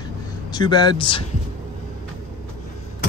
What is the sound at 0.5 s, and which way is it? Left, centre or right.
Speech, centre.